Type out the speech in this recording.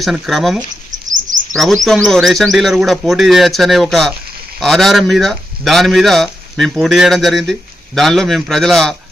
క్రమము ప్రభుత్వంలో ration dealer కూడా పోటీ చేయొచ్చనే ఒక ఆధారం మీద దాని మీద మేము పోటీ చేయడం జరిగింది. దానిలో మేము ప్రజల